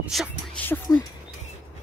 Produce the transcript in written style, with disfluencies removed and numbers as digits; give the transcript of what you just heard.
Shuffling, shuffling.